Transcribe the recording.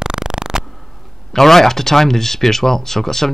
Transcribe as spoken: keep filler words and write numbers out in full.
Alright, after time they disappear as well. So I've got seventy.